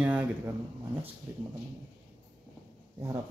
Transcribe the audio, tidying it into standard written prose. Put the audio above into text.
Gitu kan, banyak sekali teman-teman. Ya, harapan.